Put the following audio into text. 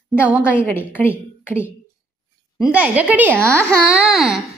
இந்த உன் கை கடி கடி கடி, இந்த இதை கடி. ஆஹா.